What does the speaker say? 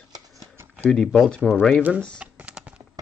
Für die Baltimore Ravens.